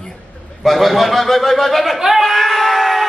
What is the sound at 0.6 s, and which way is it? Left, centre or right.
A man's voice, centre.